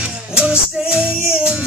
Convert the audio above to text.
Wanna stay in.